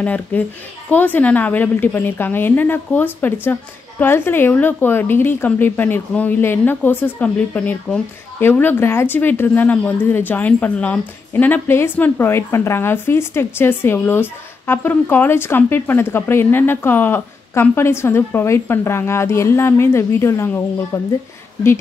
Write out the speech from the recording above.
இருக்குது, கோர்ஸ் என்னென்ன அவைலபிலிட்டி பண்ணியிருக்காங்க, என்னென்ன கோர்ஸ் படித்தா 12th எவ்வளோ டிகிரி கம்ப்ளீட் பண்ணியிருக்கணும், இல்லை என்ன கோர்சஸ் கம்ப்ளீட் பண்ணியிருக்கணும், எவ்வளோ கிராஜுவேட் இருந்தால் நம்ம வந்து இதில் ஜாயின் பண்ணலாம், என்னென்ன பிளேஸ்மெண்ட் ப்ரொவைட் பண்ணுறாங்க, ஃபீஸ் ஸ்ட்ரக்சர்ஸ் எவ்வளோ, அப்புறம் காலேஜ் கம்ப்ளீட் பண்ணதுக்கப்புறம் என்னென்ன கம்பெனிஸ் வந்து ப்ரொவைட் பண்ணுறாங்க, அது எல்லாமே இந்த வீடியோவில் நாங்கள் உங்களுக்கு வந்து.